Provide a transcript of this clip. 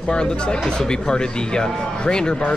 Bar looks like. This will be part of the grander bar.